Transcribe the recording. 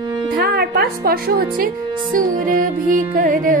ধা আর পা স্পর্শ হচ্ছে সুরভি কর।